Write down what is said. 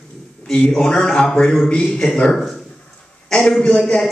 The owner and operator would be Hitler. And it would be like that.